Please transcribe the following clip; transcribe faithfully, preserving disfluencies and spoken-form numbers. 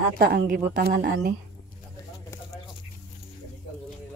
Ata ang gibutangan ani.